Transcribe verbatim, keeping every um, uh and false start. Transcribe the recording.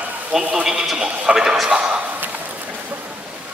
本当にいつも食べてますか？